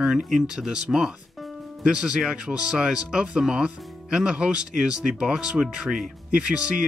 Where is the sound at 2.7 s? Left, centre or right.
Centre.